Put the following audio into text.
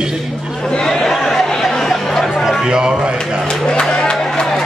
It's gonna be all right now.